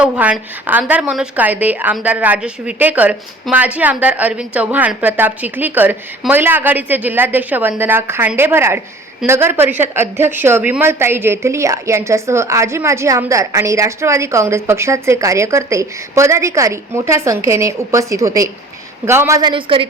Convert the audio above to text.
चव्हाण, आमदार मनोज कायदे, आमदार राजेश विटेकर, माजी आमदार अरविंद चव्हाण, प्रताप चिखलीकर, महिला आघाडीचे जिल्हाध्यक्ष वंदना खांडेभराड, नगर परिषद अध्यक्ष विमलताई जेथलिया यांच्यासह आजी माजी आमदार आणि राष्ट्रवादी काँग्रेस पक्षाचे कार्यकर्ते, पदाधिकारी मोठ्या संख्येने उपस्थित होते. गाव माझा न्यूज करिता.